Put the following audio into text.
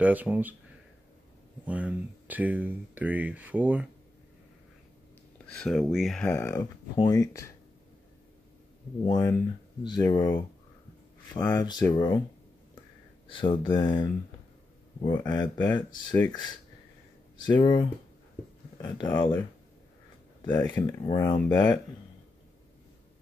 Decimals. 1, 2, 3, 4. So we have 0.1050. So then we'll add that 6, 0, $1. That can round that.